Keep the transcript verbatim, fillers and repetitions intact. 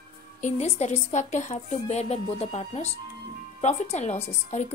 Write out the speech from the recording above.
In this, the risk factor have to bear by both the partners. Profits and losses are equal.